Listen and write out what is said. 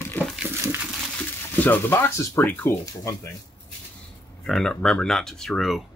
So the box is pretty cool, for one thing. I'm trying to remember not to throw